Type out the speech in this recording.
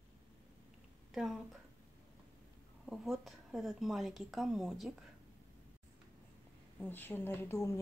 Так, вот этот маленький комодик. Еще наряду у меня.